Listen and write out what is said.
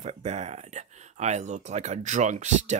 Bad. I look like a drunk step.